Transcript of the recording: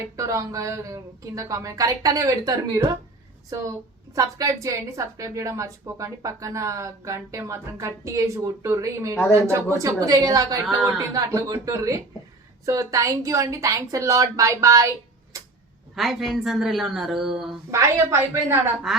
Correct wrong కింద comment correct అనే పెడతారు మీరు. సో సబ్స్క్రైబ్ చేయండి, సబ్స్క్రైబ్ చేయడం మర్చిపోకండి. పక్కన గంటే మాత్రం గట్టి వేసి కొట్టుర్రి. మీరు అదే చెప్పు చెప్పు తెగేదాకా ఎట్లా కొట్టిందో అట్లా కొట్టుర్రి. So thank you అండి, thanks a lot, bye bye. Hi friends, అందరూ ఎలా ఉన్నారు? బాయ్ చెప్పు, అయిపోయింది ఆడ.